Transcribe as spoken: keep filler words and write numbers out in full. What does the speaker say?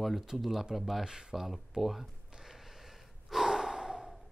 Olho tudo lá para baixo e falo: "Porra."